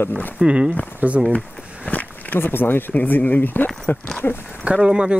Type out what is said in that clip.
Mhm, rozumiem. No zapoznanie się między innymi. Karol omawiał.